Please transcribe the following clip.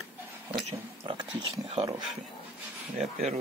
Очень практичный, хороший. Я первый.